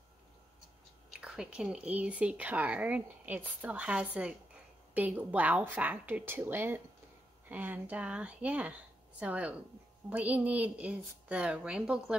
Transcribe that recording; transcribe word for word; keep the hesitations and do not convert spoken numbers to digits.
Quick and easy card. It still has a big wow factor to it. And uh, yeah, so it, what you need is the Rainbow Glimmer.